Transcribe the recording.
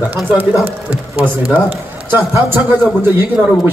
감사합니다. 네, 고맙습니다. 자, 다음 참가자 먼저 얘기 나눠보고.